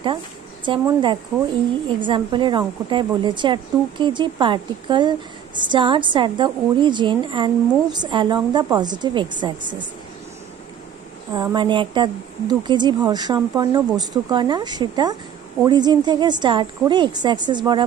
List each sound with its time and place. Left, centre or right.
0.7 s a woman's voice: centre
11.3 s a woman's voice: centre